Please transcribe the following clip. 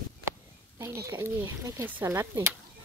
Đây là cả nhà, mấy cây xà lách này.